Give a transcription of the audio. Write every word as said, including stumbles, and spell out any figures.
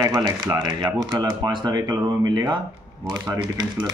Black वाला XLR है, ये आपको कलर पांच तरह के कलरों में मिलेगा, बहुत सारे डिफरेंट कलर।